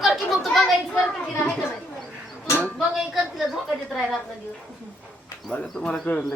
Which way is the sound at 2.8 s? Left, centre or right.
Centre.